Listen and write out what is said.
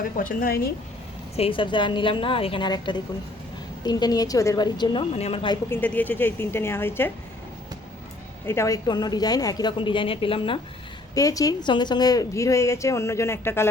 পছন্দ হয়নি, সেই হিসাবে আর নিলাম না। আর এখানে আর একটা দেখুন, তিনটে নিয়েছি ওদের বাড়ির জন্য, মানে আমার ভাইপো কিনতে দিয়েছে যে এই তিনটে নেওয়া হয়েছে। এটা আবার একটু অন্য ডিজাইন, একই রকম ডিজাইনের পেলাম না, পেয়েছি সঙ্গে সঙ্গে ভিড় হয়ে গেছে, অন্যজন একটা কালার।